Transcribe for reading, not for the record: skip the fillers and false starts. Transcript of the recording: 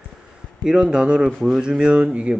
이런 단어를 보여주면 이게.